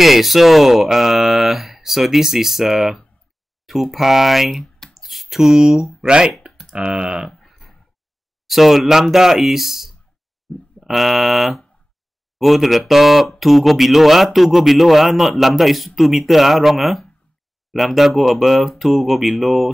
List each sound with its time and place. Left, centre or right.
0.0 s speech: centre
4.9 s a sound: centre
5.9 s speech: centre
6.5 s computer keyboard: centre
6.8 s speech: centre
7.2 s a sound: centre
8.5 s speech: centre